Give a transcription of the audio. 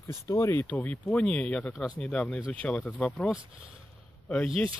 К истории, то в Японии, я как раз недавно изучал этот вопрос, есть